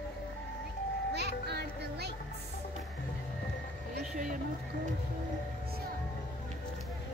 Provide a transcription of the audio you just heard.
Where are the lakes? Are you sure you're not cold? Sure.